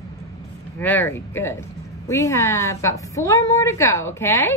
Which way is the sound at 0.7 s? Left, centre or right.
Centre.